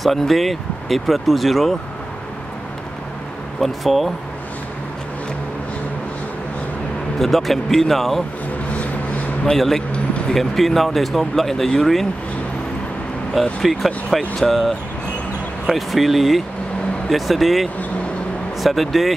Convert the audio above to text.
Sunday, April 2014. The dog can pee now. Now your leg, you can pee now. There's no blood in the urine. Pee quite freely. Yesterday, Saturday,